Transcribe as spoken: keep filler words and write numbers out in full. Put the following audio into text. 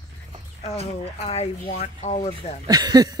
Oh, I want all of them.